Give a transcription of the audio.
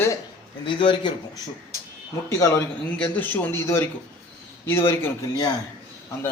இந்த இது வரைக்கும் இருக்கும் ஷூ, முட்டிக்கால் வரைக்கும். இங்கேருந்து ஷூ வந்து இது வரைக்கும் இருக்கும் இல்லையா? அந்த.